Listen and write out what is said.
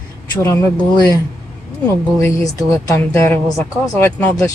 Вчора ми були, ну, їздили там дерево заказувати треба.